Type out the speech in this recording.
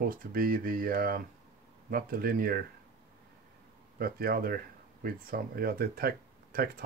Supposed to be the not the linear, but the other with some, yeah, the tactile.